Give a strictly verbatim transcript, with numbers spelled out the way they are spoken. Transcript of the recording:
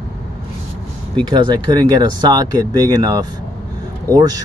because I couldn't get a socket big enough or short.